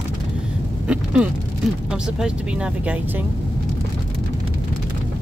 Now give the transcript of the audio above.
I'm supposed to be navigating.